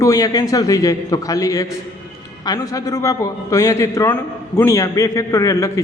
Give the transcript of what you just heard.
Two અહીંયા cancel થઈ જાય તો ખાલી એક્સ. આનું સાદુરૂપ આપો તો અહીંયાથી 3 ગુણ્યા 2 ફેક્ટોરિયલ લખી.